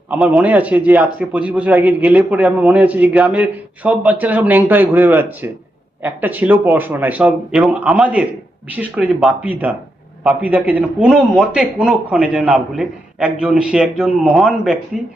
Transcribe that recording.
আমার মনে আছে যে আজকে 25 বছর আগে গেলে পরে আমার মনে আছে যে গ্রামের সব বাচ্চারা সব ন্যাংটা হয়ে ঘুরে বেড়াচ্ছে, একটা ছেলেও পড়াশোনা নাই সব। এবং আমাদের বিশেষ করে যে বাপিদাকে যেন কোনো মতে কোনো ক্ষণে যেন না ভুলে, সে একজন মহান ব্যক্তি।